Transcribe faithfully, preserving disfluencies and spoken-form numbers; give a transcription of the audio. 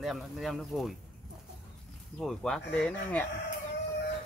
Đem nó đem nó vùi. Vùi quá cái đế nó nghẹn.